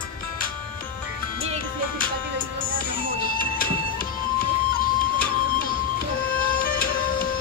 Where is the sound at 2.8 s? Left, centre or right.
Left.